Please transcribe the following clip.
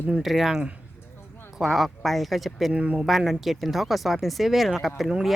บุญเรือง ขวาออกไปก็จะเป็นหมู่บ้านดอนเกตเป็นธกสเป็นเซเว่นแล้วก็เป็นโรงเรียน